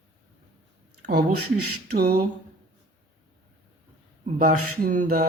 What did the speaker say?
অবশিষ্ট বাসিন্দা।